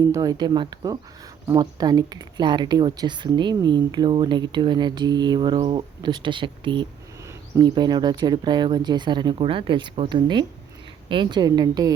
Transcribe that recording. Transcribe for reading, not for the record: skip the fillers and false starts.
దీంతో అయితే మటుకు మొత్తానికి క్లారిటీ వచ్చేస్తుంది. మీ ఇంట్లో నెగిటివ్ ఎనర్జీ, ఎవరో దుష్టశక్తి మీ పైన కూడా చెడు ప్రయోగం చేశారని కూడా తెలిసిపోతుంది. ఏం చేయండి అంటే,